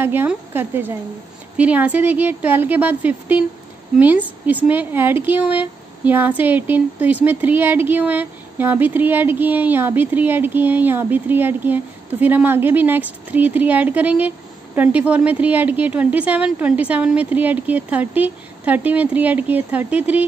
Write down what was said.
आगे हम करते जाएंगे। फिर यहाँ से देखिए 12 के बाद 15 मीन्स इसमें ऐड किए हुए हैं, यहाँ से 18 तो इसमें 3 ऐड किए हुए हैं, यहाँ भी 3 ऐड किए हैं, यहाँ भी 3 ऐड किए हैं, यहाँ भी 3 ऐड किए हैं। तो फिर हम आगे भी नेक्स्ट 3 3 ऐड करेंगे। 24 में 3 ऐड किए 27, 27 में 3 ऐड किए 30, 30 में 3 ऐड किए 33।